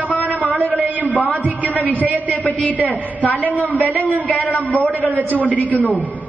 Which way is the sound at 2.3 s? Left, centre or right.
Left.